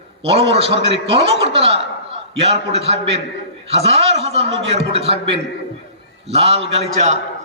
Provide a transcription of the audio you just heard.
বড় বড় সরকারি কর্মকর্তারা এয়ারপোর্টে থাকবেন, হাজার হাজার লোক এয়ারপোর্টে থাকবেন, লাল গালিচা।